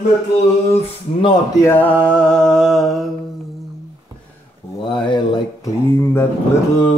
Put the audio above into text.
Little snot, yeah. While I clean that little